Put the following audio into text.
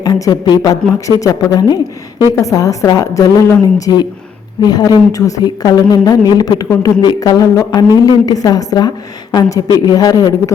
అని చెప్పి పద్మాక్షి చెప్పగానే ఇక సహస్ర జల్లులో నుంచి విహారిని చూసి కళ్ళ నిండా నీళ్లు పెట్టుకుంటుంది. కళ్ళల్లో ఆ నీళ్ళేంటి సహస్ర అని చెప్పి విహారి అడుగుతూ.